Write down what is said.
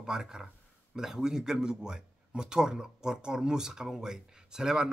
Baari karaa madaxweynihii Galmudug waaye. Matoorna Qoorqoor muuse qaban waayen. Saleebaan.